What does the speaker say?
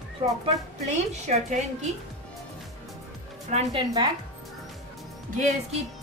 Proper plain shirt है इनकी, front end back. ये है इसकी।